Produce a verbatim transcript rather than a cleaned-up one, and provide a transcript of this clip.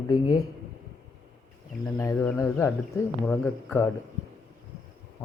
பிடுங்கி என்னென்ன இது வேணும். அடுத்து முருங்கைக்காடு.